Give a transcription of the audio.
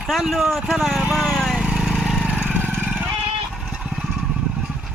चाललो, चला बाय.